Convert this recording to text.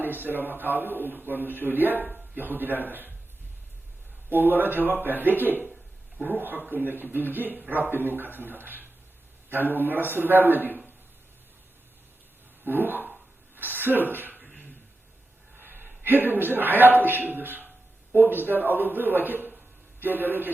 Aleyhisselam'a tabi olduklarını söyleyen Yahudilerdir. Onlara cevap ver. De ki ruh hakkındaki bilgi Rabbimin katındadır. Yani onlara sır verme diyor. Ruh sırdır. Hepimizin hayat ışığıdır. O bizden alındığı vakit cereyan.